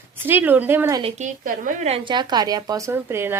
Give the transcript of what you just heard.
श्री लोंढे म्हणाले की कर्मवीरांच्या कार्यापासून प्रेरणा.